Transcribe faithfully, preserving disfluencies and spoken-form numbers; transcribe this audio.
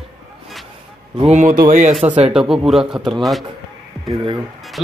Room हो तो भाई ऐसा सेटअप हो पूरा खतरनाक, ये देखो।